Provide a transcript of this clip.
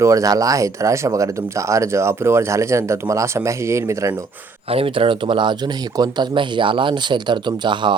झाला आहे. तर अशा प्रकारे तुमचा अर्ज अप्रुव्हल झाल्याच्या नंतर तुम्हाला असा मेसेज येईल मित्रांनो. आणि मित्रांनो, तुम्हाला अजूनही कोणताच मेसेज आला नसेल तर तुमचा हा